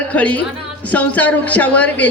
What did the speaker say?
खळी संसार वृक्षावर.